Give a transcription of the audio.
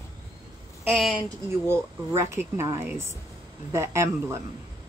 And you will recognize the emblem.